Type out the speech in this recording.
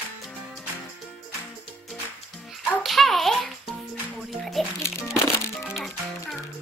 Okay. You can put it.